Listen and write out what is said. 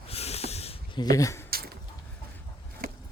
이게.